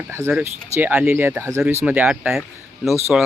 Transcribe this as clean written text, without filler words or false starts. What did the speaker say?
1000चे आलेले आहेत. 1020मध्ये 8 टायर, 9 16.